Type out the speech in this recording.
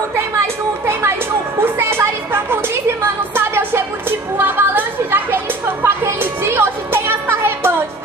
Tem mais um, tem mais um. O César espanca o Drezzy, mano, sabe? Eu chego tipo avalanche, já que ele espancou aquele dia, hoje tem essa revanche.